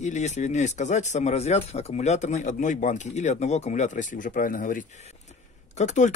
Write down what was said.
Или, если вернее сказать, саморазряд аккумуляторной одной банки. Или одного аккумулятора, если уже правильно говорить. Как только